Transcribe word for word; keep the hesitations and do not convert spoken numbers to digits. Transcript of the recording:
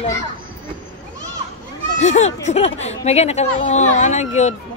May gana ka oh, ana gyud.